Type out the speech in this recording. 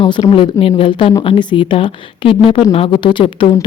అవసరం లేదు, నేను వెళ్తాను అని సీత కిడ్నాపర్ నాగుతో చెప్తూ ఉంటుంది.